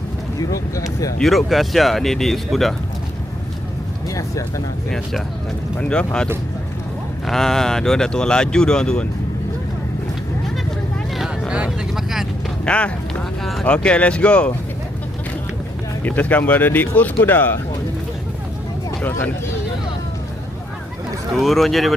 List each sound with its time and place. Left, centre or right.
0.3 s speech: left
1.2 s speech: centre
4.1 s speech: left
5.9 s speech: centre
7.3 s speech: centre
11.1 s vehicle: centre
11.5 s a sound: centre
12.6 s speech: centre
13.4 s speech: centre
13.7 s speech: centre
16.0 s speech: left
19.0 s speech: left
21.3 s speech: centre